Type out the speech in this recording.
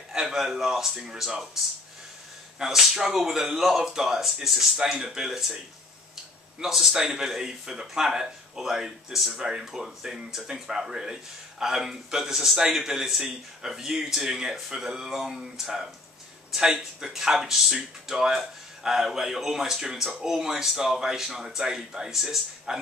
Everlasting results. Now, the struggle with a lot of diets is sustainability. Not sustainability for the planet, although this is a very important thing to think about really, but the sustainability of you doing it for the long term. Take the cabbage soup diet, where you're almost driven to almost starvation on a daily basis, and